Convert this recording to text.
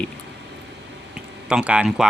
ต้องการความ